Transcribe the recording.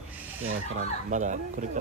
いや、わからん。まだこれから。